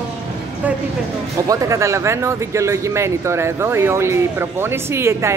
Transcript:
το επίπεδο. Οπότε καταλαβαίνω δικαιολογημένη τώρα εδώ η όλη προπόνηση, τα